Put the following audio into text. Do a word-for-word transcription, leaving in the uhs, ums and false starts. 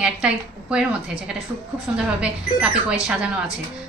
একটাই বইয়ের মধ্যে, যেখানে খুব সুন্দরভাবে টপিক ওয়াইজ সাজানো আছে।